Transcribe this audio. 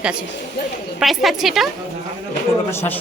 ঠিক আছে, প্রাইস থাকছে এটা? এটা পড়বে আপনার।